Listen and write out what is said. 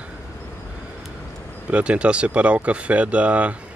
Para tentar separar o café da